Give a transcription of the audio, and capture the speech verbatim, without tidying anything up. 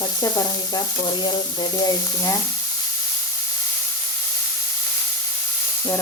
பச்சை பரங்கிக்காய் பொரியல் ரெடி ஆயிடுச்சுங்க.